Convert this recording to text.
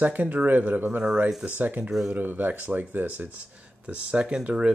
Second derivative, I'm going to write the second derivative of x like this. It's the second derivative.